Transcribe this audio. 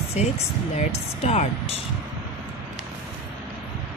6. Let's start.